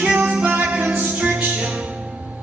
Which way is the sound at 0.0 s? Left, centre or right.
Right.